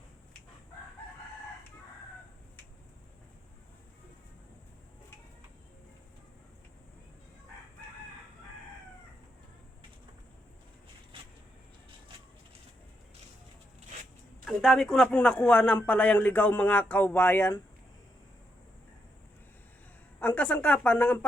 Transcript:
Ang dami ko na pong nakuha ng ampalayang ligaw, mga kaubayan. Ang kasangkapan ng